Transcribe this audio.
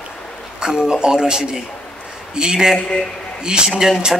그 어르신이 220년 전.